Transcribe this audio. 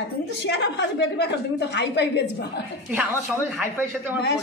তুমি তো শিয়ারা মাছ বেচবা, তুমি তো হাই ফাই বেচবা। আমার সবাই হাই ফাই সাথে আমার।